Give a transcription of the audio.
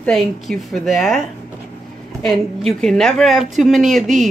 Thank you for that. And you can never have too many of these.